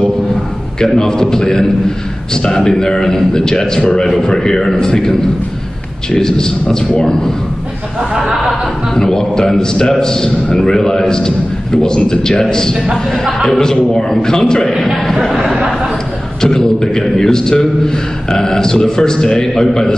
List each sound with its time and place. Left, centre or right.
0.7 s a man's voice: centre
6.1 s a man's voice: centre
8.2 s a sound: centre
8.9 s a man's voice: centre
12.9 s speech: centre
13.5 s a man's voice: centre
15.2 s speech: centre
16.3 s a man's voice: centre